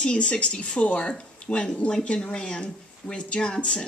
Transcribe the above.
1864, when Lincoln ran with Johnson.